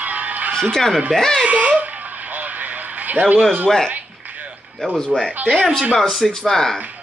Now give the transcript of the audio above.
She kind of bad though. That was whack. That was whack. Damn, she about 6'5".